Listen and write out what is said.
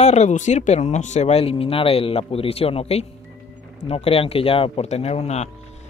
A reducir, pero no se va a eliminar la pudrición, ¿ok? No crean que ya por tener una